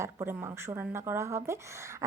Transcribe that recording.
তারপরে মাংস রান্না করা হবে। আর